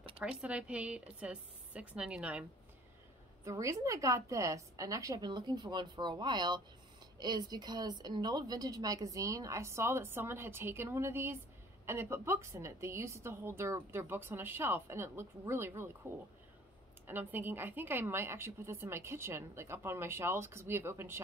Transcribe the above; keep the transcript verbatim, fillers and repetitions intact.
The price that I paid, it says six ninety-nine. The reason I got this, and actually I've been looking for one for a while, is because in an old vintage magazine, I saw that someone had taken one of these and they put books in it. They used it to hold their, their books on a shelf, and it looked really, really cool. And I'm thinking, I think I might actually put this in my kitchen, like up on my shelves, because we have open shelves.